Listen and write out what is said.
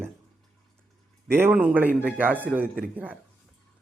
தேவன் உங்களை இன்றைக்கு ஆசீர்வதித்திருக்கிறார்.